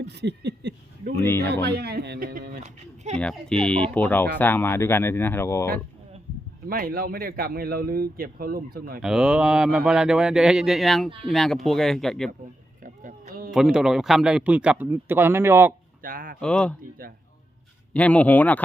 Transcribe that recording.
ดู นี่ครับผม ไปยังไง ไม่ นี่ครับที่พวกเราสร้างมาด้วยกันนะทีนะเราก็ ไม่เราไม่ได้กลับไงเราลือเก็บเข้าร่มสักหน่อย เออไม่เป็นไรเดี๋ยวนางกับพวกแกเก็บ ครับผมครับครับ ฝนไม่ตกหรอกค่ำแล้วเพิ่งกลับแต่ก่อนทำไมไม่ออก จ้า เออ ดีจ้า ให้โมโหนะ